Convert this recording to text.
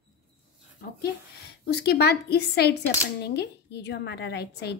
Okay, उसके बाद इस साइड से अपन लेंगे, ये जो हमारा राइट साइड।